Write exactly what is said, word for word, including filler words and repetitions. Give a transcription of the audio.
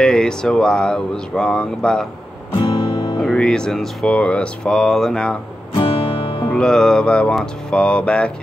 So I was wrong about the reasons for us falling out of love. I want to fall back.